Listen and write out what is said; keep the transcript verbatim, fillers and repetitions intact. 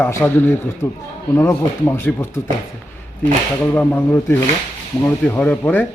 আসার জন্য প্রস্তুত, ওনারাও প্রস্তুত, মানসিক প্রস্তুত আছে। এই সকালবেলা মঙ্গলরতি হলো, মঙ্গলরতি হওয়ার পরে।